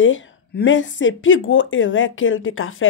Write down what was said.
Men se pi gwo erè ke l te ka fè.